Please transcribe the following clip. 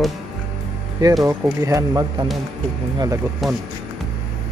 Pero kugihan magtanom og mga lagutmon.